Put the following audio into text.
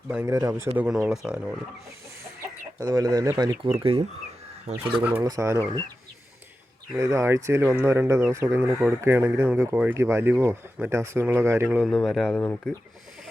ഭയങ്കര ഒരു ഔഷധ ഗുണമുള്ള സാധനമാണ്. അതുപോലെ തന്നെ പനിക്കൂർക്കയും ഔഷധ ഗുണമുള്ള സാധനമാണ്. നമ്മളിത് ആഴ്ചയിൽ ഒന്നോ രണ്ടോ ദിവസമൊക്കെ ഇങ്ങനെ കൊടുക്കുകയാണെങ്കിൽ നമുക്ക് കോഴിക്ക് വലിവോ മറ്റ് അസുഖങ്ങളോ കാര്യങ്ങളോ ഒന്നും വരാതെ നമുക്ക്.